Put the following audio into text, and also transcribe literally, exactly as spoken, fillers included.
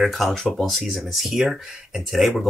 College football season is here, and today we're going.